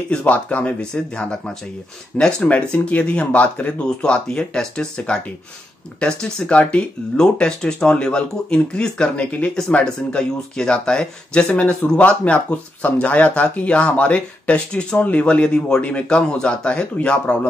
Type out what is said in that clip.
इस बात का हमें विशेष ध्यान रखना चाहिए। नेक्स्ट मेडिसिन की यदि हम बात करें दोस्तों आती है टेस्टिस सिकाटी। टेस्टिस सिकाटी लो टेस्टोस्टेरोन लेवल को इंक्रीज करने के लिए इस मेडिसिन का यूज किया जाता है। जैसे मैंने शुरुआत में आपको समझाया था कि यह हमारे टेस्टोस्टेरोन लेवल यदि बॉडी में कम हो जाता है तो यह प्रॉब्लम।